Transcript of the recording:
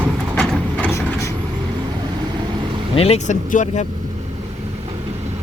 อันนี้เล็กสันจวดครับ